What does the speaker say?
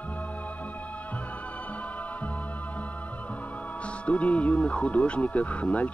Студии юных художников.